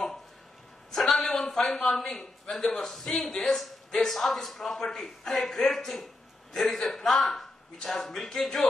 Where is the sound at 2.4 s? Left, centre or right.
Centre.